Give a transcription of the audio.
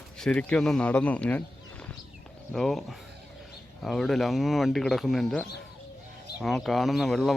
ശരിക്കും ഒന്ന് നടന്നു ഞാൻ. അവിടെ അങ്ങ് വണ്ടി കിടക്കുന്നുണ്ട്. ആ കാണുന്ന വെള്ളം.